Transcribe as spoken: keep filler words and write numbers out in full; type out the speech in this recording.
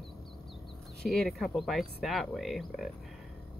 She ate a couple bites that way, but.